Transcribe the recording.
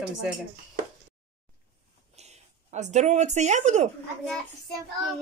Взяли. А здороваться я буду? Всем привет.